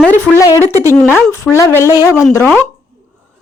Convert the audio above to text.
மாதிரி ஃபுல்லாக எடுத்துட்டிங்கன்னா ஃபுல்லாக வெள்ளையாக வந்துடும்.